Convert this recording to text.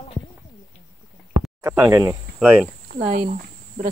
Katang kah ini? Lain. Lain.